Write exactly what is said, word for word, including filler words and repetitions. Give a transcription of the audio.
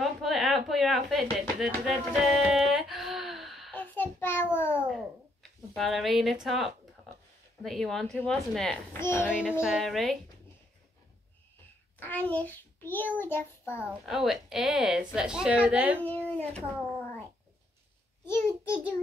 On, pull it out, pull your outfit. Da, da, da, da, da, da. It's a barrel. A ballerina top that you wanted, wasn't it? Ballerina fairy. And it's beautiful. Oh, it is. Let's show them. Unicorn. You did.